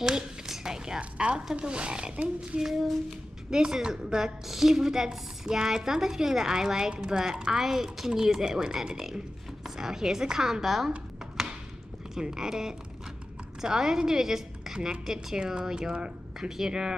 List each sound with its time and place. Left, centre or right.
0.0 s a sound: centre
1.5 s a woman's voice: right
12.1 s a woman's voice: centre